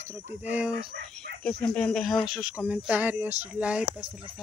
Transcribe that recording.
Nuestros videos, que siempre han dejado sus comentarios, sus likes, pues se les